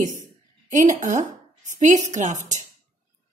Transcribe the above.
In a spacecraft.